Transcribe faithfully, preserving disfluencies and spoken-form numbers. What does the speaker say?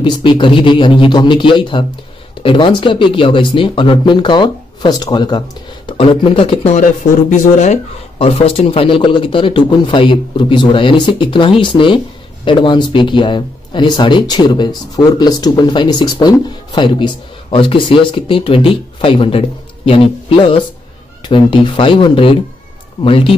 Rupees पे कर ही दे, यानी ये तो हमने किया ही था। तो एडवांस क्या पे किया होगा इसने, अलॉटमेंट का और फर्स्ट कॉल का। तो अलॉटमेंट का कितना हो रहा है, फोर रुपीज हो रहा है, और first and final call का कितना हो रहा है, two point five rupees हो रहा है, यानी सिर्फ इतना ही इसने एडवांस पे किया है, यानी साढ़े छह रुपए, four plus two point five six point five rupees. और इसके शेयर्स कितने, twenty five hundred, यानी plus twenty five hundred multi.